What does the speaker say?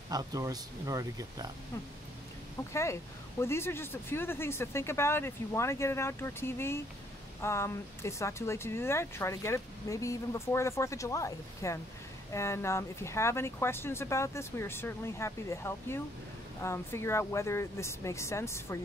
Outdoors in order to get that. Okay. Well, these are just a few of the things to think about if you want to get an outdoor TV. It's not too late to do that. Try to get it maybe even before the 4th of July if you can. And if you have any questions about this, we are certainly happy to help you figure out whether this makes sense for